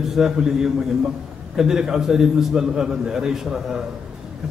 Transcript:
بزاف واللي هي مهمة. كذلك عاوتاني بالنسبة للغابه العريش راه.